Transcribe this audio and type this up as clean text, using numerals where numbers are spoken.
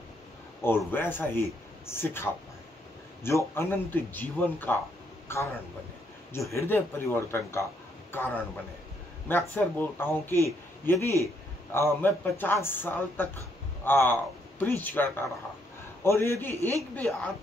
और वैसा ही सिखा पाए जो अनंत जीवन का कारण बने, जो हृदय परिवर्तन का कारण बने। मैं अक्सर बोलता हूं कि यदि मैं 50 साल तक प्रीच करता रहा और यदि एक भी आत्मा